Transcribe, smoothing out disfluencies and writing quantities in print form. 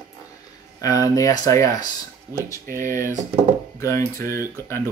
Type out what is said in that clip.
And the SAS, which is going to end up